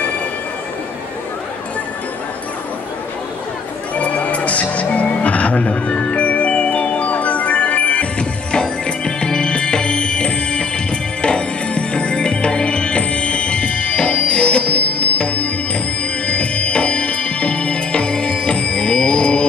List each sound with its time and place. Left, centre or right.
3.9 s music: left
8.2 s music: left